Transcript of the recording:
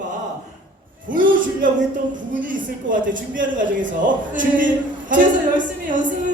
보여주려고 했던 부분이 있을 것 같아요. 준비하는 과정에서 네, 뒤에서 열심히 연습을.